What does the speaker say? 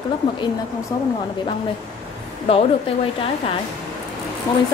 Cái lớp mực in thông số bên ngoài nó bị bong đi. Đổi được tay quay trái phải. Mô.